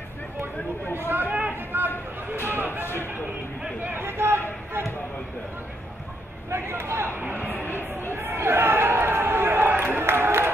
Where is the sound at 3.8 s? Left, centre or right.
Right.